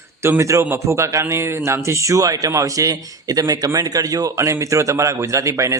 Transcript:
તો મિત્રો, મફુ કાકાની નામથી શું આઇટમ આવશે એ તમે કમેન્ટ કરજો અને મિત્રો, તમારા ગુજરાતી ભાઈને.